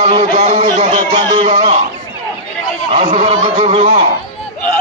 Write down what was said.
جاري آهي، جنهن سان چانڊيو جا اصغر بچي پيو.